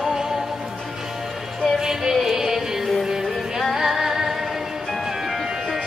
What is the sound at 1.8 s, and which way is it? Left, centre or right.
Music, centre.